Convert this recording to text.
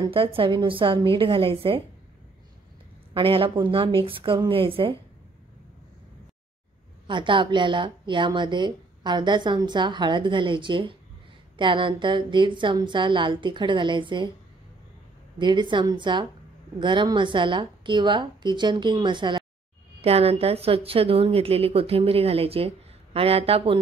नंतर चवीनुसार मीठ घालायचे आणि याला पुन्हा मिक्स करून घ्यायचे. आता आपल्याला यामध्ये अर्धा चमचा हळद घालायची, त्यानंतर 1.5 चमचा लाल तिखट घालायचे, 1.5 चमचा गरम मसाला किंवा किचन किंग मसाला, त्यानंतर स्वच्छ धुवून घेतलेली कोथिंबीर घालायची आणि आता पुन्हा.